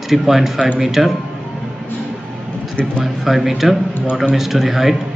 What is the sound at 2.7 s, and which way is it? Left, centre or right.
Speech, centre.